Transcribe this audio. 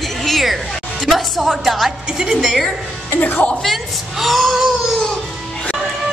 Here. Did my sock die? Is it in there? In the coffins?